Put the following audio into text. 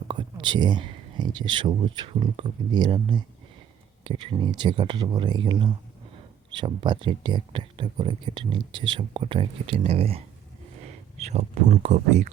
করছে। এই যে সবুজ ফুলকপি দিয়ে রান্না কেটে নিয়েছে। কাটার পরে এগুলো সব বাটিতে একটা একটা করে কেটে নিচ্ছে, সব কটায় কেটে নেবে সব ফুলকপি।